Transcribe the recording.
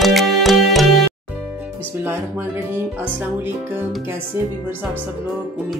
बिस्मिल्लाहिर्रहमानिर्रहीम। अस्सलाम वालेकुम। कैसे हैं व्यूअर्स आप सब लोग? उम्मीद।